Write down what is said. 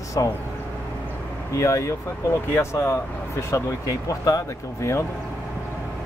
E aí eu coloquei essa fechadura que é importada, que eu vendo.